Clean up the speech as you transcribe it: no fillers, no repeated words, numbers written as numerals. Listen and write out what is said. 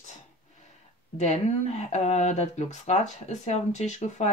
Denn das Glücksrad ist ja auf den Tisch gefallen.